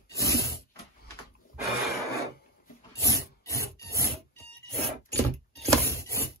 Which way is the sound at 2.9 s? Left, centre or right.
Centre.